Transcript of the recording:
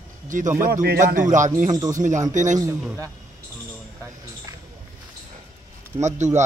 जी तो मजदूर आदमी, हम तो उसमें जानते नहीं हैं। मजदूर।